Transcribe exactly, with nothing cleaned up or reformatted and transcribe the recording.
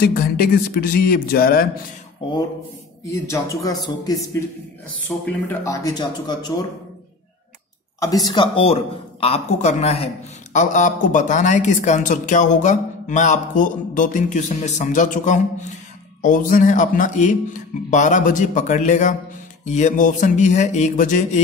घंटे की स्पीड से ये जा रहा है और ये जा चुका सौ की स्पीड, सौ किलोमीटर आगे जा चुका चोर। अब इसका और आपको करना है, अब आपको बताना है कि इसका आंसर क्या होगा। मैं आपको दो तीन क्वेश्चन में समझा चुका हूं। ऑप्शन है अपना ए बारह बजे पकड़ लेगा, ये ऑप्शन बी है एक बजे।